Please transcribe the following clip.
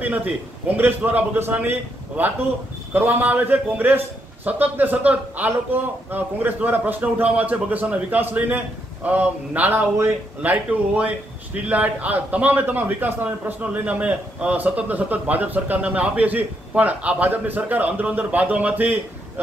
નથી. કોંગ્રેસ દ્વારા બગસરાની વાતો કરવામાં આવે છે. કોંગ્રેસ સતત ને સતત આ લોકો કોંગ્રેસ દ્વારા પ્રશ્ન ઉઠાવવામાં છે બગસરાના વિકાસ લઈને. નાળા હોય, લાઇટો હોય, સ્ટ્રીટ લાઇટ, આ તમામે તમામ વિકાસના પ્રશ્નો લઈને અમે સતત ને સતત ભાજપ સરકારને અમે આપીએ છીએ. પણ આ ભાજપની સરકાર અંદરો અંદર બાંધવામાંથી.